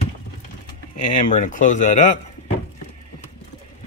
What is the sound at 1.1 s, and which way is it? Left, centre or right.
Speech, left.